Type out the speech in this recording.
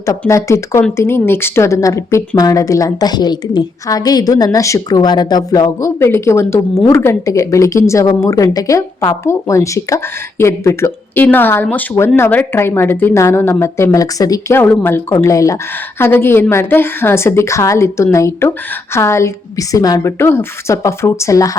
ತಪ್ಪನ್ನ ತಿದ್ಕೊಂತೀನಿ, ನೆಕ್ಸ್ಟ್ ಅದನ್ನ ರಿಪೀಟ್ ಮಾಡೋದಿಲ್ಲ ಅಂತ ಹೇಳ್ತೀನಿ. ಹಾಗೆ ಇದು ನನ್ನ ಶುಕ್ರವಾರದ ವ್ಲಾಗು. ಬೆಳಿಗ್ಗೆ ಒಂದು 3 ಗಂಟೆಗೆ, ಬೆಳಗಿನ ಜಾವ 3 ಗಂಟೆಗೆ ಪಾಪು ವಂಶಿಕ ಎದ್ಬಿಟ್ಲು. ಇನ್ನು almost 1 hour try ಮಾಡಿದ್ವಿ ನಾನು ನಮ್ಮತ್ತೆ ಮಲಗ್ಸೋದಿಕ್ಕೆ, ಅವಳು ಮಲ್ಕೊಂಡ್ಲೇ ಇಲ್ಲ. ಹಾಗಾಗಿ ಏನು ಮಾಡಿದೆ, ಸದ್ಯಕ್ಕೆ ಹಾಲಿತ್ತು ನೈಟು, ಹಾಲು ಬಿಸಿ ಮಾಡಿಬಿಟ್ಟು ಸ್ವಲ್ಪ ಫ್ರೂಟ್ಸ್ ಎಲ್ಲ.